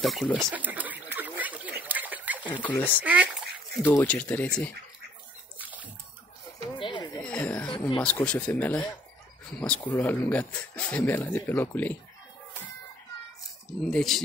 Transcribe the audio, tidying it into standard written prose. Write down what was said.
Spectaculos. Acolo sunt două certărețe. Un mascul și o femelă. Masculul a alungat femela de pe locul ei. Deci.